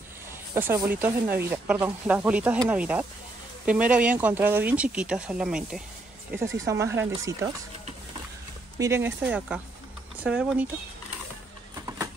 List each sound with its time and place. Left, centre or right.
0.6 s speech: centre
8.7 s speech: centre